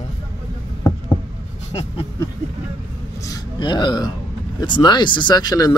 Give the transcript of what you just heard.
Yeah, it's nice. It's actually